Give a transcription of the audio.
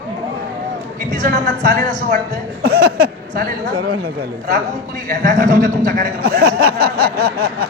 किती जणांना चालेल असं वाटतंय? चालेल ना? सर्वांना चालेल. रागवून कुणी "ए, जा, जा, जाऊ द्या तुमचा कार्यक्रम."